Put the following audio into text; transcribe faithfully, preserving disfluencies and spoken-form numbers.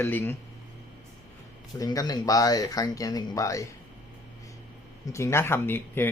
เป็นลิงก์ ลิงก์กันหนึ่งใบคังเกียร์หนึ่งใบ จริงๆ น่าทำนี้